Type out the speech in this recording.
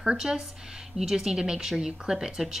purchase. You just need to make sure you clip it. So